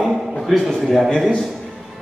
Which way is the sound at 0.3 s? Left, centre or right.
Centre.